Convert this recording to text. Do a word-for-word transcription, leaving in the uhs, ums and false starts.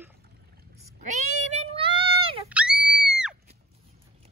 Scream and run!